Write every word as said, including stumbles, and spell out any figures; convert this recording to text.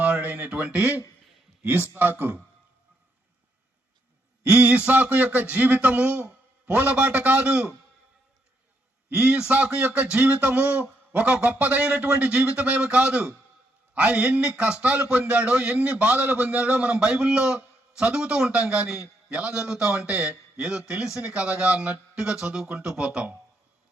కుమారుడైనటువంటి ఇస్సాకు. ఈ ఇస్సాకు యొక్క జీవితము పూలబాట కాదు. ఈ ఇస్సాకు యొక్క జీవితము ఒక గొప్పదైనటువంటి జీవితమేమి కాదు. ఆయన ఎన్ని కష్టాలు పొందాడో, ఎన్ని బాధలు పొందాడో మనం బైబిల్లో చదువుతూ ఉంటాం. కానీ ఎలా చదువుతామంటే ఏదో తెలిసిన కథగా అన్నట్టుగా చదువుకుంటూ పోతాం.